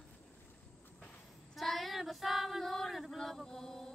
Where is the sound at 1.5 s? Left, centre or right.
Centre.